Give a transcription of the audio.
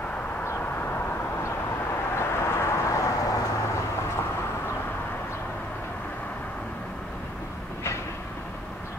(no speech)